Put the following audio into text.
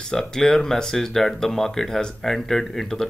It's a clear message that the market has entered into the